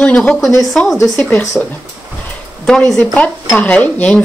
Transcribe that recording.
Une reconnaissance de ces personnes. Dans les EHPAD, pareil, il y a une